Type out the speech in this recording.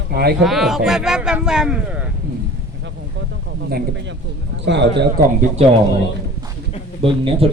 อายเขาเด้อ ออกแวบแวบแวมแวม นั่นก็ ข้าวจะเอากล่องไปจ่อ เบิ่งเนี้ยเพิ่น